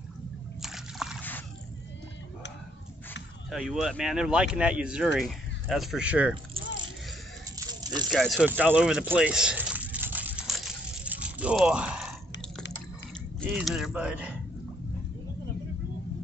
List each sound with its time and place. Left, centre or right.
0.6 s slosh: centre
3.4 s speech: centre
7.5 s snake: centre
8.1 s a sound: centre
13.4 s speech: centre